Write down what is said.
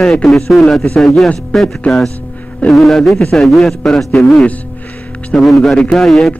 Εκκλησούλα της Αγίας Πέτκας, δηλαδή της Αγίας Παρασκευής. Στα βουλγαρικά η